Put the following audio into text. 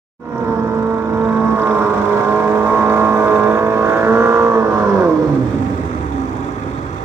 (no speech)